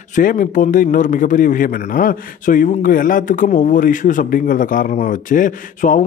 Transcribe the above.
same இப்போ வந்து இன்னொரு மிகப்பெரிய விஷயம் என்னென்னா, ஸோ இவங்க எல்லாத்துக்கும் ஒவ்வொரு இஷ்யூஸ் அப்படிங்கிறத காரணமாக வச்சு ஸோ அவங்க